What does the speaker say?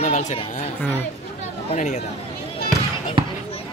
வேலை செய்கிறேன், தப்பாக நினைக்காத.